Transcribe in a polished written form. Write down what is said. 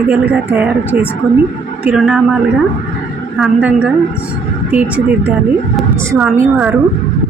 తయారు చేసుకొని తిరునామాలుగా అందంగా తీర్చిదిద్దాలి. స్వామివారు.